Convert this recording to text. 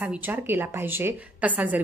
विचार केला पाहिजे. तसा जर